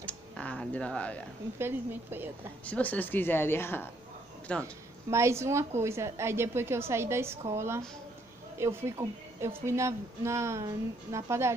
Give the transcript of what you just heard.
Ah, droga. Infelizmente foi outra. Se vocês quiserem. Pronto. Mais uma coisa, aí depois que eu saí da escola, eu fui na padaria.